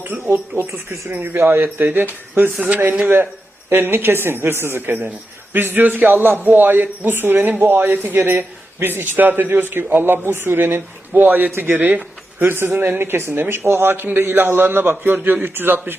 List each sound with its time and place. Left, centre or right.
0.3 s a man's voice: right
1.6 s a man's voice: right
2.6 s a man's voice: right
3.7 s a man's voice: right